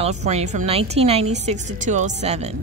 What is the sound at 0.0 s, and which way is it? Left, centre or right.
A woman's voice, right.